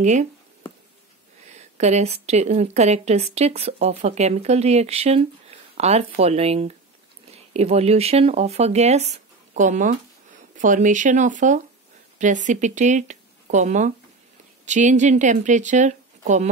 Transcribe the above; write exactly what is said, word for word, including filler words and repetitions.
Characteristics of a chemical reaction are following: evolution of a gas, comma, formation of a precipitate, comma, change in temperature, comma.